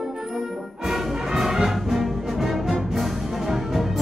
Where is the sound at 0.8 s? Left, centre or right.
Centre.